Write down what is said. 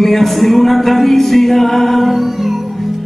Me hacen una caricia.